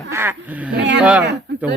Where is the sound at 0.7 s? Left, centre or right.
Right.